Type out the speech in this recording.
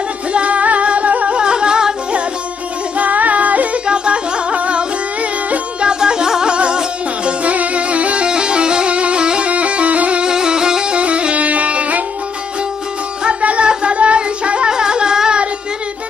Belə-belə uşaqlar bir-bir.